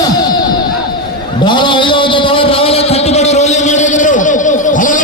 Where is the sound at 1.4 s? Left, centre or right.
Centre.